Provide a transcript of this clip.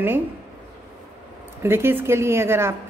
देखिए, इसके लिए अगर आप